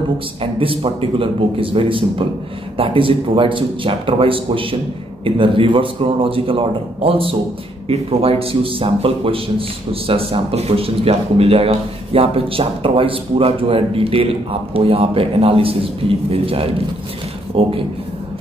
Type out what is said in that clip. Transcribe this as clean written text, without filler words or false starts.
Books, and this particular book is very simple. That is, it provides you chapter wise question in the reverse chronological order. Also it provides you sample questions, कुछ sample questions भी आपको मिल जाएगा। यहाँ पे chapter wise पूरा जो है detail आपको यहाँ पे एनालिसिस भी मिल जाएगी। ओके।